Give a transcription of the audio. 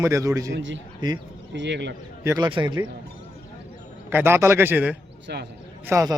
मध्ये जोडीची? कोणची? ही. तिची 1 लाख. 1 लाख सांगितली. काय दाताला कसे आहे ते? सहा सहा. सहा सहा.